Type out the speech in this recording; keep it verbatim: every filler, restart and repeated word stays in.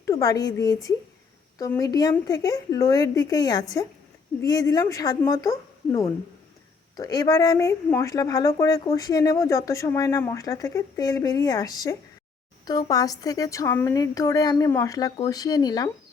একটু বাড়িয়ে দিয়েছি। তো মিডিয়াম থেকে লোয়ের দিকেই আছে। দিয়ে দিলাম স্বাদ মতো নুন। তো এবারে আমি মশলা ভালো করে কষিয়ে নেব যত সময় না মশলা থেকে তেল বেরিয়ে আসছে। তো পাঁচ থেকে ছ মিনিট ধরে আমি মশলা কষিয়ে নিলাম।